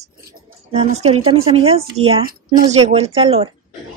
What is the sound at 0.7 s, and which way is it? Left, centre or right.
A woman's voice, right.